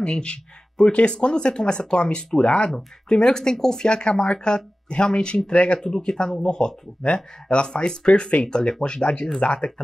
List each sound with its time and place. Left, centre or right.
0.0 s speech: left
0.8 s speech: centre
1.1 s speech: left
3.1 s speech: left
5.8 s speech: centre; by 9.7 s left